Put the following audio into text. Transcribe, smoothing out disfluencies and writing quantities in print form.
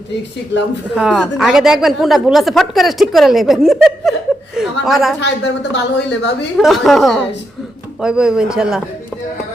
Trick শিখলাম। হ্যাঁ, আগে দেখবেন কোনটা ভুল আছে, ফট করে ঠিক করে নেবেন। আমার সাহেবের মতো ভালো হইলে ভাবি। ওই বই ইনশাল্লাহ।